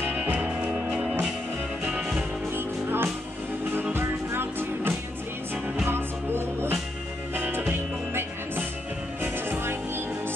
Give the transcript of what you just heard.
We can all learn how to dance. It's impossible to make romance. Just like.